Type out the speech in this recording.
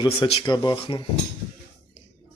Рысачка бахну.